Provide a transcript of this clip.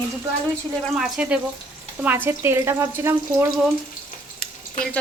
দুটো আলুই ছিল, এবার মাছে দেবো। তো মাছের তেলটা ভাবছিলাম করব, তেলটা।